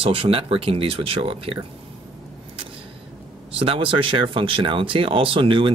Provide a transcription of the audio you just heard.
Social networking, these would show up here. So that was our share functionality. Also new in